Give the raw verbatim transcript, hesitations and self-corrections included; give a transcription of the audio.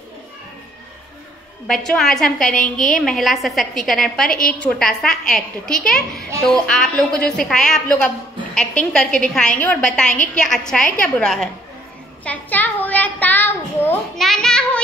बच्चों, आज हम करेंगे महिला सशक्तिकरण पर एक छोटा सा एक्ट, ठीक है? तो आप लोगों को जो सिखाया, आप लोग अब एक्टिंग करके दिखाएंगे और बताएंगे क्या अच्छा है क्या बुरा है। चाचा हो या ताऊ हो, नाना हो।